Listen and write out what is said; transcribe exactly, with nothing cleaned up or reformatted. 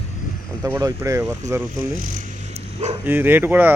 అంతా కూడా ఇప్పుడే వర్క్ జరుగుతుంది. ఈ రేటు కూడా.